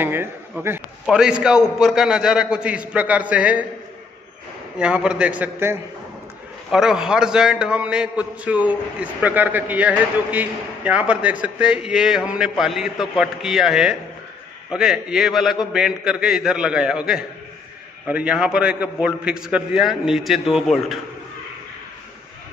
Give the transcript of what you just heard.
Okay, और इसका ऊपर का नज़ारा कुछ इस प्रकार से है, यहाँ पर देख सकते हैं। और हर जॉइंट हमने कुछ इस प्रकार का किया है, जो कि यहाँ पर देख सकते हैं। ये हमने पाली तो कट किया है। ओके, ये वाला को बेंड करके इधर लगाया। ओके, और यहाँ पर एक बोल्ट फिक्स कर दिया, नीचे दो बोल्ट।